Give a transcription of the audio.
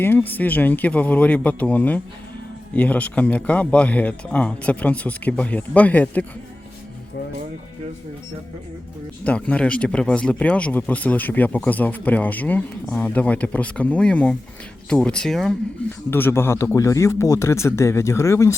Свіженькі в Аврорі батони. Іграшка м'яка, багет. А, це французький багет. Багетик. Так, нарешті привезли пряжу. Ви просили, щоб я показав пряжу. Давайте проскануємо. Турція. Дуже багато кольорів по 39 гривень.